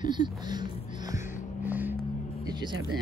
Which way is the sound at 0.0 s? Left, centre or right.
Centre.